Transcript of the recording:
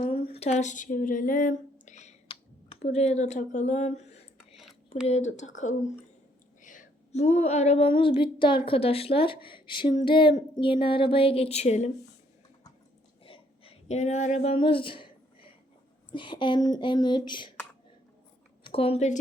Ters çevirelim. Buraya da takalım. Buraya da takalım. Bu arabamız bitti arkadaşlar. Şimdi yeni arabaya geçelim. Yeni arabamız M3 Competition.